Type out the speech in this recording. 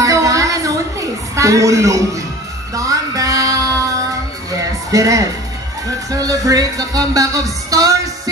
The one and only. The one and only. DonBelle. Yes, Direk. Let's celebrate the comeback of Star.